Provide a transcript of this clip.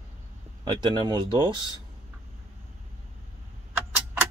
Ahí tenemos dos.